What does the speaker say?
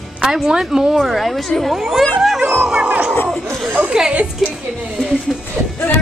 I want more. I wish I had. Okay, it's kicking in.